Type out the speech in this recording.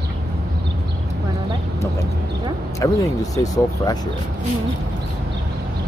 Want another bite? No, thank you. Sure? Everything just tastes so fresh here. Mm-hmm.